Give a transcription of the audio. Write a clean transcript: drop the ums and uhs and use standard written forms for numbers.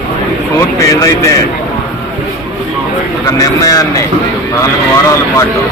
Court ఏదైతే ఒక నిర్ణయాన్ని 4 వారాల పాటు.